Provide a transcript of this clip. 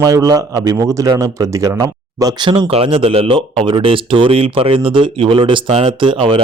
ുള്ള അഭിമുഖത്തിലാണ് പ്രതികരണം. ഭക്ഷണം കളഞ്ഞതല്ലല്ലോ അവരുടെ സ്റ്റോറിയിൽ പറയുന്നത്. ഇവളുടെ സ്ഥാനത്ത്.